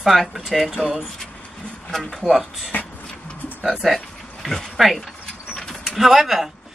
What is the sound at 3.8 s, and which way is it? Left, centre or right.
A man's voice, centre.